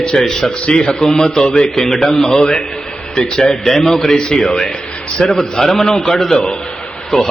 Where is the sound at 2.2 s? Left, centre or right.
Left.